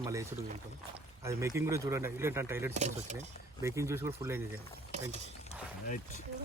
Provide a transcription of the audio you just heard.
మళ్ళీ వేసుడు తింటాం. అది మేకింగ్ కూడా చూడండి, హైలైట్ అంటే హైలైట్ సీన్స్ వచ్చినాయి. మేకింగ్ చూసి కూడా ఫుల్ ఎంజాయ్ చేయాలి. Thank you.